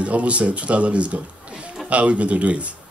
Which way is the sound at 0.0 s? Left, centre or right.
Right.